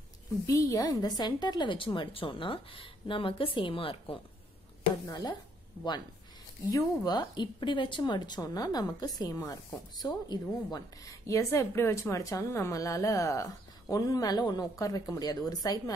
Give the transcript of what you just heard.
பியை இந்த சென்டர்ல வச்சு மடிச்சோம்னா நமக்கு சேமா இருக்கும், அதனால 1. யூவை இப்படி வச்சு மடிச்சோம்னா நமக்கு சேமா இருக்கும், ஸோ இதுவும் 1. எஸ் எப்படி வச்சு மடிச்சாலும் நம்மளால ஒன்று மேல ஒன்று உட்கார வைக்க முடியாது, ஒரு சைட்.